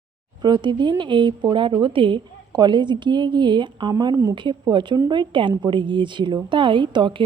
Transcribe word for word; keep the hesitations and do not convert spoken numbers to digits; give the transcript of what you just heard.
প্রতিদিন এই পোড়া রোদে কলেজ গিয়ে গিয়ে আমার মুখে প্রচণ্ডই ট্যান পড়ে গিয়েছিল, তাই ত্বকের।